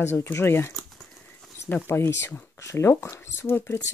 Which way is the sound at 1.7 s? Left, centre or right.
Left.